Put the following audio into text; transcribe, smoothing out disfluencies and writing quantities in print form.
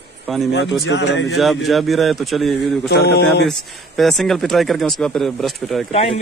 पानी में है, तो इसके ऊपर हम जा भी रहे हैं। तो चलिए वीडियो को स्टार्ट करते हैं। अभी पहले सिंगल पे ट्राई करके उसके बाद फिर ब्रस्ट पे ट्राई करते हैं।